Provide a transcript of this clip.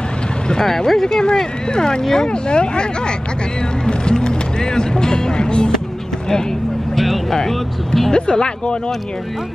All right, where's your camera at? Come on, you. I don't know. I got it. All right. There's a lot going on here.